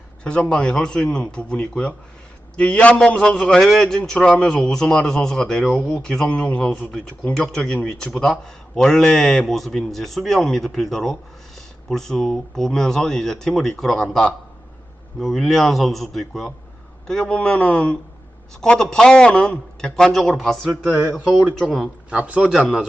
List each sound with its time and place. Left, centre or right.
0.3 s a man's voice: centre
22.1 s a man's voice: centre